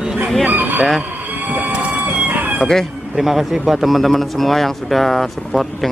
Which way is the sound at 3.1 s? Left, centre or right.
Centre.